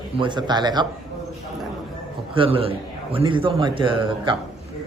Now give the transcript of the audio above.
มวยสไตล์อะไรครับ ครบเครื่องเลย วันนี้เราต้องมาเจอกับ